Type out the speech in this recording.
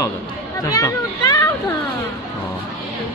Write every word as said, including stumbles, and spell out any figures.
的，这样倒。不要用倒的。哦。